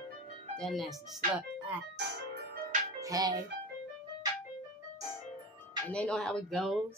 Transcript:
That nasty slut. Ah. Hey. And they know how it goes.